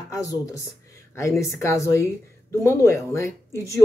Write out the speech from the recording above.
As outras. Aí nesse caso aí do Manuel, né? E de